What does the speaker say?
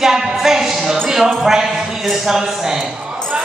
Got professional. We don't practice, we just come and sing.